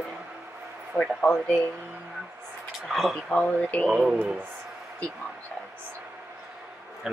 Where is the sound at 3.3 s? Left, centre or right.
Centre.